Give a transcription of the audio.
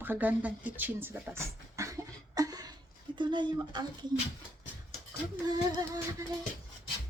Napakagandang kitchen sa labas. Ito na yung aking kulay.